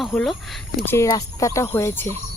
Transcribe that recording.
হলো যে রাস্তাটা হয়েছে।